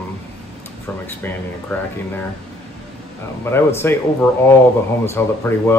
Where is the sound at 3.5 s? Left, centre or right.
Centre.